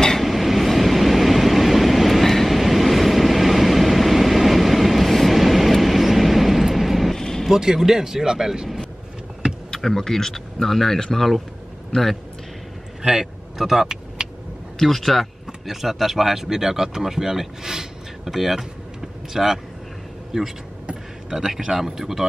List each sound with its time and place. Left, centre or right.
0.2 s train: centre
7.2 s vehicle: centre
7.4 s speech: centre
9.7 s a man's voice: centre
13.0 s speech: centre
14.8 s speech: centre